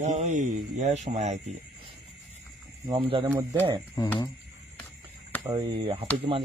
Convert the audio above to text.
ওই ইয়ের সময় আর কি, রমজানের মধ্যে। হুম হুম। ওই হাফিজ।